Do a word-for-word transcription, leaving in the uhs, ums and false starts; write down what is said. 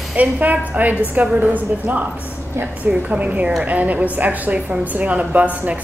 In fact, I discovered Elizabeth Knox Yep. through coming here, and it was actually from sitting on a bus next